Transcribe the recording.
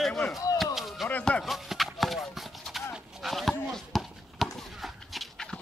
Hey, Will. Go to his left. Go.